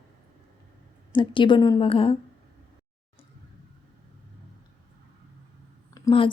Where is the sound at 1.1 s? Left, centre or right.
Centre.